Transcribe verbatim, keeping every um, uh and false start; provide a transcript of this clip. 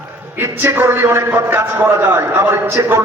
ইচ্ছে করলে অনেক কাজ করা যায়, আবার ইচ্ছে করলে।